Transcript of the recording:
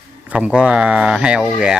Không có heo gà.